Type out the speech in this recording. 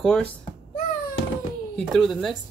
Course, he threw the next.